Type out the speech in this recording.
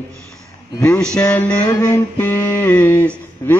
We shall live in peace. We